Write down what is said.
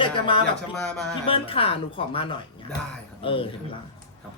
อยากจะมาแบบ อยากจะมา พี่เบิ้ลค่ะหนูขอมาหน่อยเงี้ย ได้ครับ เออเห็นไหมล่ะ ครับ